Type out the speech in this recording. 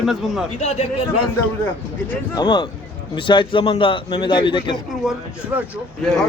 Gelmez bunlar. Bir daha denk gelmez. Randevu da yaptım. Geçen Ama müsait zamanda Mehmet abi de doktor var, sıra çok.